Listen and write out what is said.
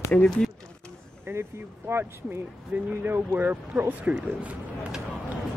And if you've watched me, then you know where Pearl Street is.